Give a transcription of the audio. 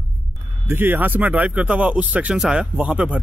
देखिए यहाँ से मैं ड्राइव करता हुआ उस सेक्शन से आया, वहाँ पे भर्ती।